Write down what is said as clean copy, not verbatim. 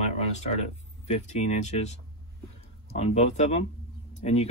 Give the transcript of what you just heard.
Might run a start at 15 inches on both of them. And you